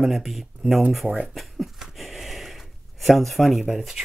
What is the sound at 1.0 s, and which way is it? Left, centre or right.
Speech, right.